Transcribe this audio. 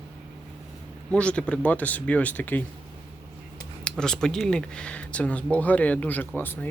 Можете придбати собі ось такий розподільник. Це в нас Болгарія, дуже класна.